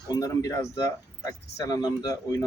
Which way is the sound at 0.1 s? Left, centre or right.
Left.